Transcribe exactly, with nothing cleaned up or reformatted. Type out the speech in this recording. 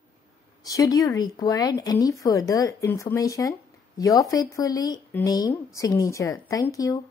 Should you require any further information, your faithfully, name, signature. Thank you.